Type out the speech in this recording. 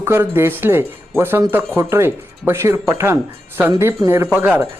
Desale, Vasant Khotre, Bashir Pathan, Sandeep Nerpagar.